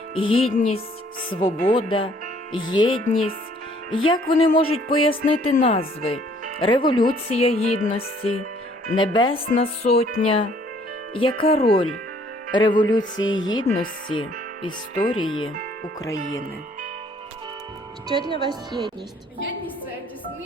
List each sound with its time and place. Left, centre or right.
0.1 s music: centre
1.3 s speech: centre
3.9 s music: centre
9.0 s speech: centre
9.5 s music: left
12.5 s speech: centre
18.4 s speech: centre